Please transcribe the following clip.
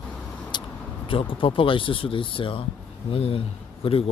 조금 버퍼가 있을 수도 있어요. 그리고.